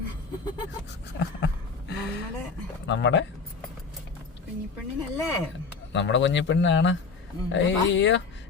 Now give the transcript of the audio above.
നമ്മുടെ കുഞ്ഞിപ്പെണ്ണിനല്ലേ? നമ്മുടെ കുഞ്ഞിപ്പെണ്ണാണ്. അയ്യോ.